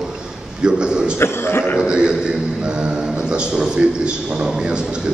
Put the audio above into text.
πιο καθοριστικό παράγοντα για την μεταστροφή της οικονομίας μας και